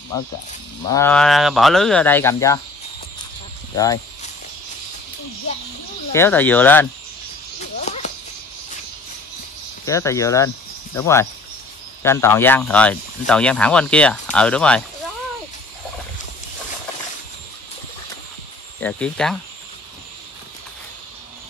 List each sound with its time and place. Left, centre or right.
0.5 s speech: centre
3.7 s speech: centre
6.1 s speech: centre
7.8 s a sound: centre
9.8 s speech: centre
18.8 s speech: centre